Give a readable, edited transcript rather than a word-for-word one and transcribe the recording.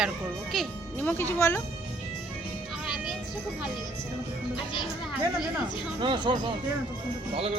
করবো কি নিমো, কিছু বলো। আমার অ্যাম্বিয়েন্সটা খুব ভালো লেগেছে। আর যেইভাবে হাত দিয়েছে। না, শোন শোন, ভালো করে।